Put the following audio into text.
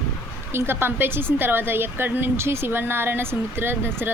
ఇంకా పంపించేసిన తర్వాత ఎక్కడి నుంచి శివనారాయణ, సుమిత్ర, దశరథ.